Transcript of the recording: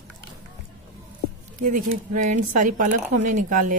ये देखिए फ्रेंड्स, सारी पालक को हमने निकाल लिया।